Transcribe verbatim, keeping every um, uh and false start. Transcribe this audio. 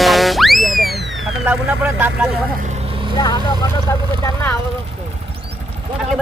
ખાટલો લાવવું ના પડે, તાપ લાગે. એટલે હાડો ખાટો તાપ તો ચાલ ના આવે. આટલી.